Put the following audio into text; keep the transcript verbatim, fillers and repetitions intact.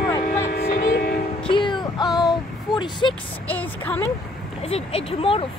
Alright, Plant City Q O forty-six is coming. Is it intermodal?